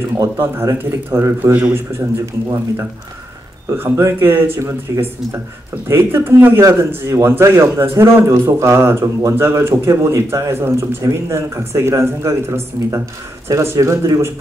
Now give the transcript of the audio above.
좀 어떤 다른 캐릭터를 보여주고 싶으셨는지 궁금합니다. 그 감독님께 질문 드리겠습니다. 좀 데이트 폭력이라든지 원작에 없는 새로운 요소가 좀 원작을 좋게 본 입장에서는 좀 재밌는 각색이라는 생각이 들었습니다. 제가 질문 드리고 싶은